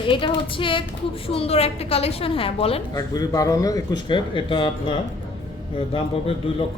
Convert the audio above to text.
এটা হচ্ছে খুব সুন্দর একটা কালেকশন। হ্যাঁ বলেন। 1 ভরি 12 আনা 21 ক্যারেট, এটা আপনার দাম পড়বে 2 লক্ষ।